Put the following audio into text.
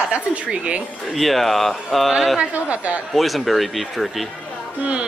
That's intriguing. Yeah. I don't know how I feel about that. Boysenberry beef jerky.